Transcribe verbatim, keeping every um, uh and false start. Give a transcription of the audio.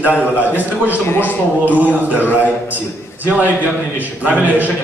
Down your life, Если ты хочешь, чтобы Божье Слово было do the right thing. Делай верные вещи, правильное решение.